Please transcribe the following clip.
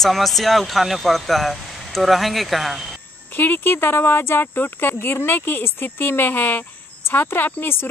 समस्या उठाने पड़ता है, तो रहेंगे कहाँ? खिड़की दरवाजा टूटकर गिरने की स्थिति में है। छात्र अपनी।